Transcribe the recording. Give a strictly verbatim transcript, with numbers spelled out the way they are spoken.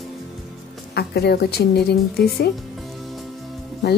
అక్కడే ఒక చిన్ని రింగ్ తీసి మళ్ళీ.